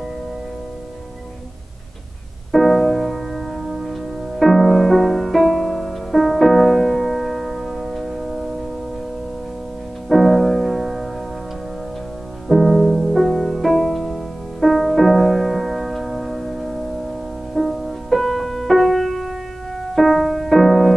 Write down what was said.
(no speech)